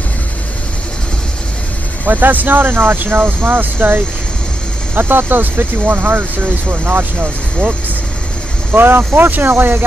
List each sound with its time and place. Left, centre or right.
2.0 s speech: right
8.7 s speech: right